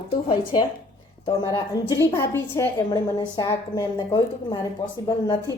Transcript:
આવતું હોય છે. તો મારા અંજલિ ભાભી છે, એમણે મને શાક, મેં એમને કહ્યું હતું કે મારે પોસિબલ નથી.